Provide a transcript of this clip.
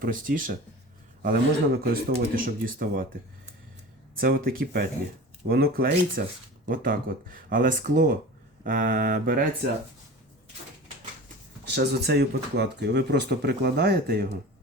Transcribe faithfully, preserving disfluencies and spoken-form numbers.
Простіше, але можна використовувати, щоб діставати. Це отакі петлі. Воно клеїться отак от. Але скло е, береться ще з оцею подкладкою. Ви просто прикладаєте його.